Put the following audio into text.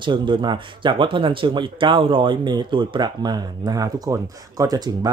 เชิงเดินมาจากวัดพนัญเชิงมาอีก900 เมตรโดยประมาณนะฮะทุกคนก็จะถึงบ้าน